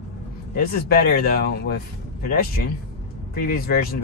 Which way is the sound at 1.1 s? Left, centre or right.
Left.